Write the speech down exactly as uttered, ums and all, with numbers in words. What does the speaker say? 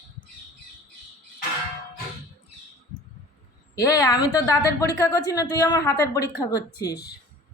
এ আমি তো দাঁতের পরীক্ষা করছি না, তুই আমার হাতের পরীক্ষা করছিস।